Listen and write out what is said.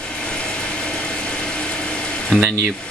And then you